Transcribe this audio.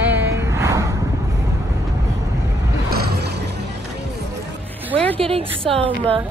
We're getting some